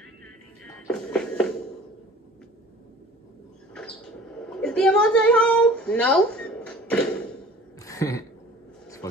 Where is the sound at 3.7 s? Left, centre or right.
Centre.